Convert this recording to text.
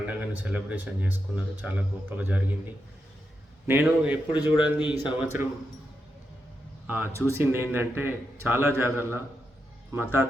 పండగను సెలబ్రేషన్ చేసుకున్నారు. చాలా గొప్పగా జరిగింది. నేను ఎప్పుడు చూడండి ఈ సంవత్సరం చూసింది ఏంటంటే చాలా జాగాల్లో మత.